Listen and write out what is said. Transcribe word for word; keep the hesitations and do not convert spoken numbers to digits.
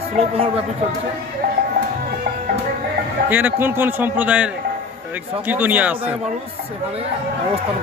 ষোলো প্রহর ব্যাপী চলছে। এখানে কোন কোন সম্প্রদায়ের কীর্তনিয়া আছে? সম্প্রদায়ের মানুষ এখানে অবস্থান।